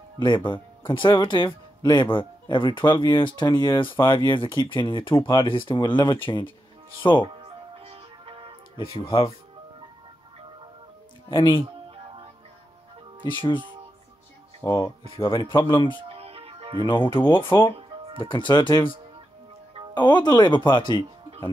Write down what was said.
Labour, Conservative, Labour. Every 12 years, 10 years, 5 years, they keep changing. The two-party system will never change. So, if you have any issues or if you have any problems, you know who to vote for, the Conservatives or the Labour Party. And